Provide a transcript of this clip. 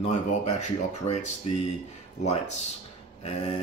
9-volt battery operates the lights. And